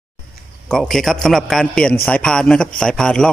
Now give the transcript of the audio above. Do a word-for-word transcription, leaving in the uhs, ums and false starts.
ก็โอเคครับสำหรับการเปลี่ยนสายพานนะครับ สายพานล่อง